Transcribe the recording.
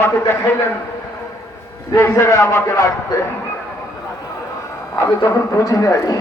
আমাকে দেখাইলেন যে এই জায়গায় আমাকে রাখবে। আমি তখন বুঝি নাই।